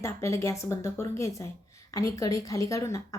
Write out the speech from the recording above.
आपल्याला गॅस बंद करून घ्यायचा आहे आणि कढई खाली काढून.